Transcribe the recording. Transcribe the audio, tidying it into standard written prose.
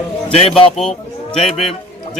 జై బాపు, జై భీమ్.